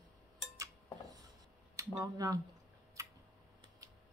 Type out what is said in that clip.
Ngon nha.